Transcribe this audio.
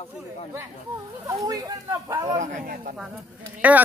Eh.